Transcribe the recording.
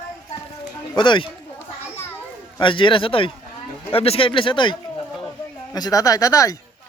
Otoy. Ah, Jiras, Otoy. Ay, bless kayo, bless, Otoy. Ah, si tatay, tatay.